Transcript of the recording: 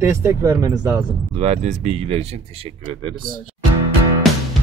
Destek vermeniz lazım. Verdiğiniz bilgiler için teşekkür ederiz.